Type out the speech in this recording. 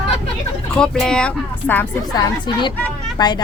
ครบแล้ว 33 ชีวิตไป